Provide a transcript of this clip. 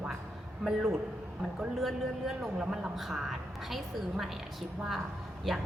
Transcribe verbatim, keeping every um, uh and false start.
อะมันหลุดมันก็เลื่อนเลื่อนเลื่อนลงแล้วมันรำคาญ ให้ซื้อใหม่อะคิดว่าอย่าง